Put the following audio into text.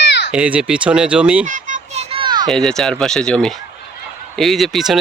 এই যে পিছনে জমি, এই যে চারপাশে জমি, এই যে পিছনে।